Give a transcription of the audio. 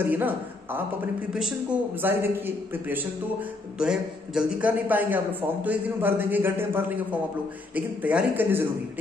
करिए ना, आप अपने प्रिपरेशन को जारी रखिए। प्रिपरेशन तो है जल्दी कर नहीं पाएंगे आप लोग, फॉर्म तो एक दिन में भर देंगे, एक घंटे में भर लेंगे फॉर्म आप लोग, लेकिन तैयारी करनी जरूरी है।